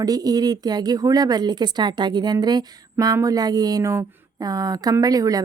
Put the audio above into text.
ನೋಡಿ, ಈ ರೀತಿಯಾಗಿ ಹುಳ ಬರಲಿಕ್ಕೆ ಸ್ಟಾರ್ಟ್ ಆಗಿದೆ. ಅಂದರೆ ಮಾಮೂಲಾಗಿ ಏನು ಕಂಬಳಿ ಹುಳ.